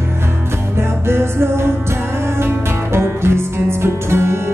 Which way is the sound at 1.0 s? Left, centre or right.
Right.